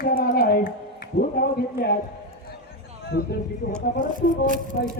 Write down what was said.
आलाय, दोन धावा घेतल्यात. सुंदर चेंडू होता, परंतु नो.